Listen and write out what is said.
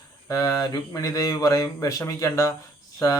രുക്മിണി ദേവി പറയും, വിഷമിക്കേണ്ട,